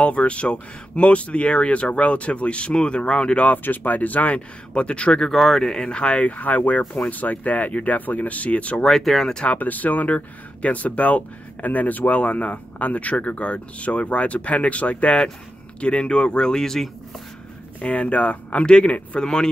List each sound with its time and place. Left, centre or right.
0.0 s speech: left
3.4 s speech: left; by 5.3 s centre
5.3 s speech: centre; by 8.8 s left
8.8 s speech: centre
9.4 s speech: left; by 16.9 s centre
17.7 s speech: left
19.1 s speech: centre